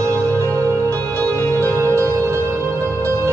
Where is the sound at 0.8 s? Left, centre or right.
Right.